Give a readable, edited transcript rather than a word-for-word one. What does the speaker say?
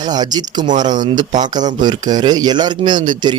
அஜித் குமாரை வந்து பார்க்க தான் போயிருக்காரு. எல்லாருக்குமே வந்து தெரியும்.